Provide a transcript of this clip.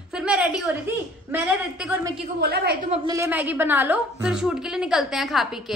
फिर मैं रेडी हो रही थी, मैंने ऋतिक और मिक्की को बोला भाई तुम अपने लिए मैगी बना लो, फिर शूट के लिए निकलते हैं खा पी के।